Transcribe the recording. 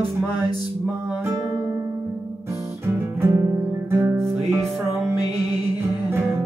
Of my smiles, flee from me.